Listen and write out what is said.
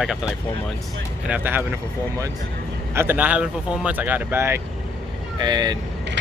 After like 4 months, and after having it for 4 months, after not having it for 4 months, I got it back, and